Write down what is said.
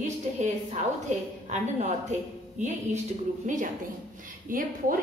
East है, south है and north है, ये ईस्ट ग्रुप में जाते हैं। ये 4।